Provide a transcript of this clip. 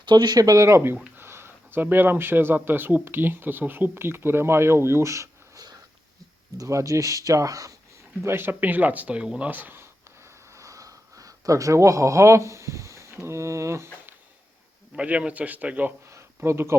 Co dzisiaj będę robił? Zabieram się za te słupki. To są słupki, które mają już 20, 25 lat stoją u nas. Także łohoho. Będziemy coś z tego produkować.